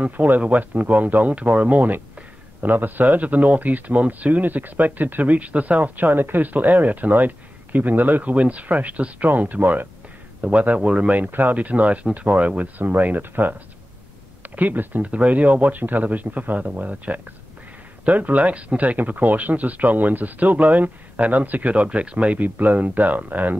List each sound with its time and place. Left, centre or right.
0.0 s speech: right
5.9 s speech: right
9.3 s speech: right
12.8 s speech: right
14.4 s speech: right
15.0 s speech: right
21.7 s speech: right
22.4 s speech: right